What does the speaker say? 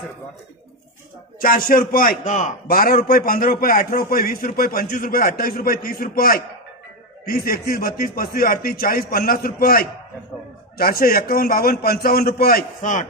400 रुपये, 10, 12 रुपये, 15 रुपये, 18 रुपये, 20 रुपये, 25 रुपये, 28 रुपये, 30 रुपये, 30, 31, 32, 35, 38, 40, 50 रुपये, 451, 52, 55 रुपये, 60.